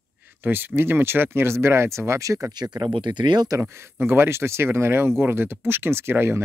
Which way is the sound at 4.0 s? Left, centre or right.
Right.